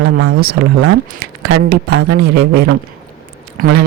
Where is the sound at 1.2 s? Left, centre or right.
Right.